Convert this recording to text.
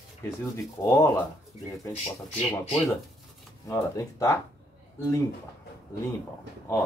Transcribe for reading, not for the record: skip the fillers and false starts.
Resíduo de cola, de repente possa ter alguma coisa. Ela tem que estar limpa, limpa, ó.